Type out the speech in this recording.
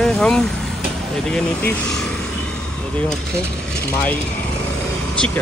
হাম এদিকে নীতিশ, এদিকে হচ্ছে মাই চিকেন।